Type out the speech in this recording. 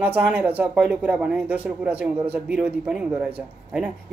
नचाहने रहेछ पहिलो कुरा भने, दोस्रो कुरा चाहिँ हुँदो रहेछ विरोधी पनि हुँदो रहेछ, हैन।